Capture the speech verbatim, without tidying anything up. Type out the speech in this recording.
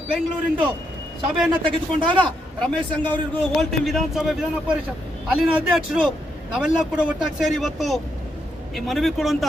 ಬೆಂಗಳೂರಿಂದ ಸಭೆಯನ್ನು ತೆಗೆದುಕೊಂಡಾಗ ರಮೇಶ್ ಸಂಘ ಅವರು ಇರ್ಬೋದು, ಹೋಲ್ ಟೀಮ್ ವಿಧಾನಸಭೆ, ವಿಧಾನ ಪರಿಷತ್ ಅಲ್ಲಿನ ಅಧ್ಯಕ್ಷರು, ನಾವೆಲ್ಲ ಕೂಡ ಒಟ್ಟಾಗಿ ಸೇರಿ ಇವತ್ತು ಈ ಮನವಿ ಕೊಡುವಂತ.